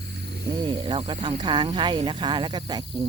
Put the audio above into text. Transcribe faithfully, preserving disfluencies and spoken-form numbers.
นี่เราก็ทำค้างให้นะคะ แล้วก็แตกกิ่ง